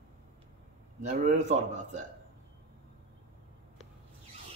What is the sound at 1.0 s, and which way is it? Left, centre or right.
Speech, right.